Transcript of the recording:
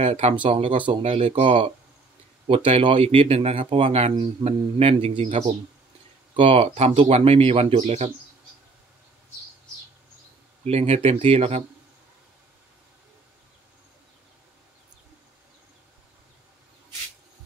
ทำซองแล้วก็ส่งได้เลยก็ อดใจรออีกนิดนึงนะครับ เพราะว่างานมันแน่นจริงๆครับผม ก็ทำทุกวันไม่มีวันหยุดเลยครับ เร่งให้เต็มที่แล้วครับ